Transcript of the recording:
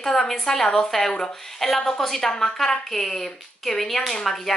Esta también sale a 12 euros. Es las dos cositas más caras que venían en maquillaje.